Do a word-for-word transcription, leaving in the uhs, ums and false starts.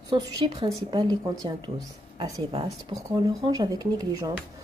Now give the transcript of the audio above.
Son sujet principal les contient tous, assez vaste pour qu'on le range avec négligence.